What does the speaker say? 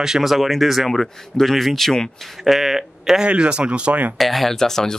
Nós tivemos agora em dezembro, em 2021. É a realização de um sonho? É a realização de um